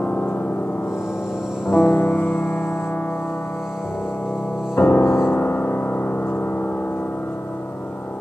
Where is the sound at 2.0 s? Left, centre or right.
Left.